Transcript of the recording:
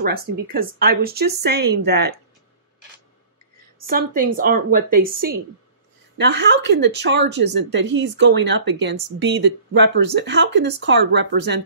Interesting, because I was just saying that some things aren't what they seem. Now, how can the charges that he's going up against be the represent? How can this card represent